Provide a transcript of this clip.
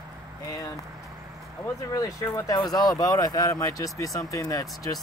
And I wasn't really sure what that was all about. I thought it might just be something that's just